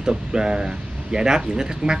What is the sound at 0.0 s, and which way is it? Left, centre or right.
Speech, centre.